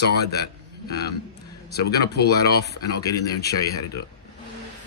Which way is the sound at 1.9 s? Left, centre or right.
Left.